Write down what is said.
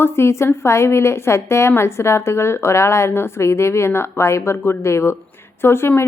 Season 5-ലെ ശക്തയായ മത്സരാർത്ഥികളിൽ ഒരാളായിരുന്നു ശ്രീദേവി എന്ന Viber good Devu. Social.